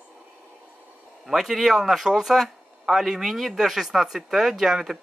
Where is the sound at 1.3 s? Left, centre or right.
Centre.